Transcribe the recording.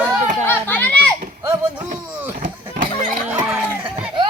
ও বন্ধু।